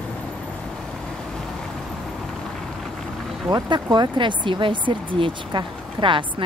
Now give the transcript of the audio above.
Вот такое красивое сердечко. Красное.